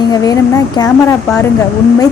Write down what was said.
நீங்கள் வேணும்னா கேமரா பாருங்க, உண்மை.